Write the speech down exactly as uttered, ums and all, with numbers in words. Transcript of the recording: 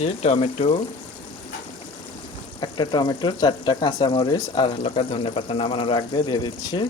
Tomato, একটা tomato, চারটা কাঁচামরিচ আর হালকা ধনে পাতা নামানোর আগ দিয়ে দিয়ে দিচ্ছি।